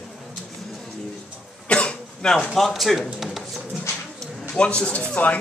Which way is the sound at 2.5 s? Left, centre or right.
Centre.